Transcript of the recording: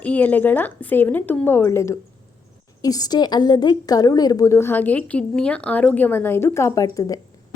ಈ ಎಲೆಗಳ ಸೇವನೆ ತುಂಬ ಒಳ್ಳೆಯದು. ಇಷ್ಟೇ ಅಲ್ಲದೆ ಕರುಳು ಇರ್ಬೋದು, ಹಾಗೆ ಕಿಡ್ನಿಯ ಆರೋಗ್ಯವನ್ನು ಇದು ಕಾಪಾಡ್ತದೆ.